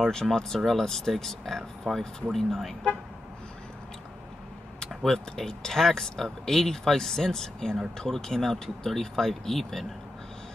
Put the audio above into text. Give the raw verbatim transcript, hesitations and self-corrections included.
Large mozzarella sticks at five forty-nine. With a tax of eighty-five cents, and our total came out to thirty-five even.